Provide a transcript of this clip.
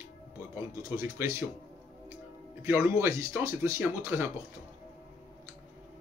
On pourrait prendre d'autres expressions. Et puis alors le mot résistance est aussi un mot très important.